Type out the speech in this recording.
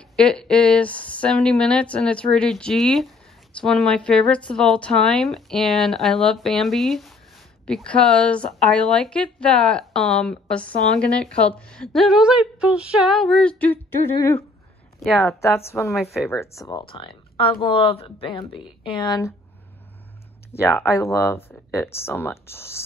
It is 70 minutes and it's rated G. It's one of my favorites of all time, and I love Bambi because I like it that a song in it called Little April Showers, do do do do. Yeah, that's one of my favorites of all time. I love Bambi, and yeah, I love it so much.